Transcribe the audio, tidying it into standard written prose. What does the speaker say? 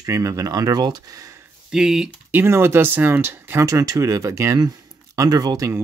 Extreme of an undervolt. Even though it does sound counterintuitive, again, undervolting